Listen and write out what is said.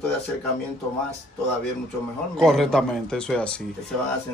De acercamiento más, todavía mucho mejor. Correctamente, eso es así. Que se van a